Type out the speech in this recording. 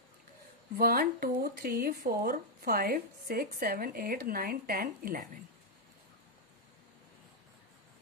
1 2 3 4 5 6 7 8 9 10 11।